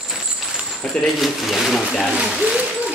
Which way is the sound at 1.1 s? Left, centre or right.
Centre.